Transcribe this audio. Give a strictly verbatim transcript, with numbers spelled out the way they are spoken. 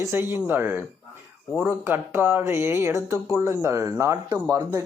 செய்யுங்கள். ஒரு கற்றாழையை எடுத்துக்கொள்ளுங்கள். நாட்டு மருந்து.